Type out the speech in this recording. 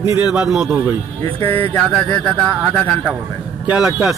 कितनी देर बाद मौत हो गई? इसके ज़्यादा से ज़्यादा आधा घंटा हो गया। क्या लगता है?